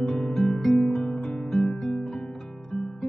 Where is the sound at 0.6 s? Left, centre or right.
Centre.